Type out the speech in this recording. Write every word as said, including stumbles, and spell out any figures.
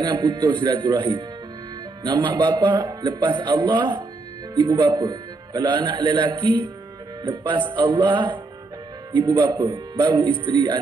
Jangan putus silaturahim. Dengan mak bapa, lepas Allah, ibu bapa. Kalau anak lelaki, lepas Allah, ibu bapa, baru isteri.